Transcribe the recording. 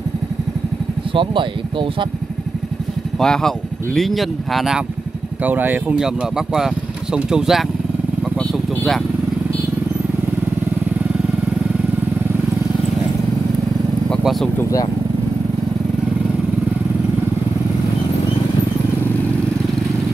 Xóm 7 cầu sắt Hòa Hậu, Lý Nhân, Hà Nam. Cầu này không nhầm là bắc qua sông Châu Giang, bắc qua sông Châu Giang. Bắc qua sông Châu Giang.